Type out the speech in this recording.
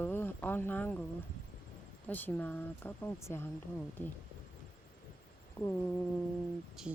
Ob hnab nkaus, tab sis mas kab kooj txias heev dhau ces kuj tsis.